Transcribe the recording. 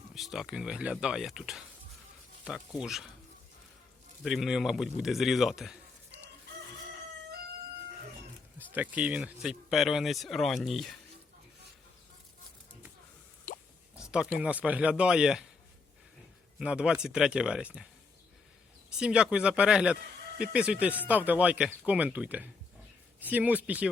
Ось так він виглядає тут. Також потрібно його, мабуть, буде зрізати. Ось такий він, цей первенець ранній. Ось так він у нас виглядає на 23 вересня. Всім дякую за перегляд. Підписуйтесь, ставте лайки, коментуйте. Всім успіхів!